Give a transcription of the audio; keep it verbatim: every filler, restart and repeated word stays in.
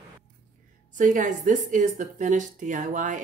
So you guys, this is the finished D I Y.